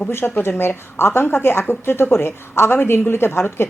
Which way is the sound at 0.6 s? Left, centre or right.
Left.